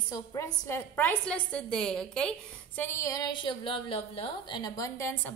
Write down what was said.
So priceless, priceless today, okay? Sending you energy of love, love, love, and abundance.